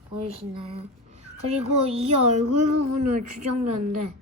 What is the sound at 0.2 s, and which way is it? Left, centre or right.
A child's voice, centre.